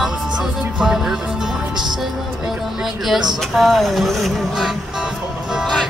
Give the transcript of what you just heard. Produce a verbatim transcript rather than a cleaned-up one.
To the party and the mix of the rhythm, it gets harder.